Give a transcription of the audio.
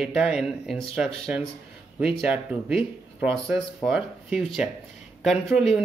Data and instructions which are to be processed for future. Control unit.